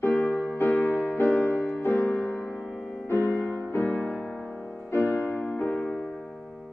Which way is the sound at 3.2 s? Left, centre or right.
Left.